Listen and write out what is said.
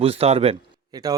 বুঝতে পারবেন। এটা।